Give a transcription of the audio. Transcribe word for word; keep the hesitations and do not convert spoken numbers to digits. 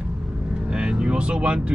And you also want to